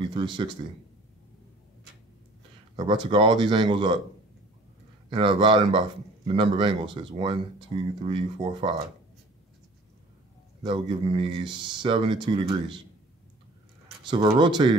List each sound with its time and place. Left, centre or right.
0.1 s speech: right
2.7 s speech: centre
5.1 s speech: right
10.6 s speech: right
14.0 s speech: centre